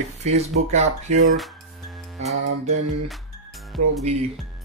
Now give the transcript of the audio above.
Facebook app here, and then probably